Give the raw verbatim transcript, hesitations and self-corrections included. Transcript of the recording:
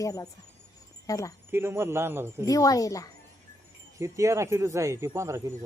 तेलाचा ह्याला. किलो मधला आणला होता तरी. दिवाळीला. हे तेरा किलोच आहे, ते पंधरा किलोचं.